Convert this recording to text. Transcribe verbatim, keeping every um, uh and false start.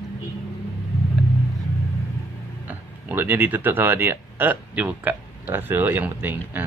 Mulutnya ditutup sama dia. Eh, dibuka. Masuk yang penting. Eh.